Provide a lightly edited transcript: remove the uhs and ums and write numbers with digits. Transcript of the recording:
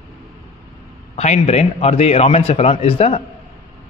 Hindbrain or the rhombencephalon is the